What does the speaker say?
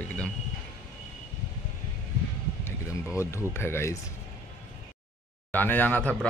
एकदम एकदम बहुत धूप है गाइस। लाने जाना था।